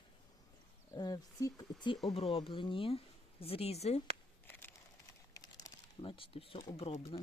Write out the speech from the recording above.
Всі ці оброблені зрізи. Бачите, все оброблено.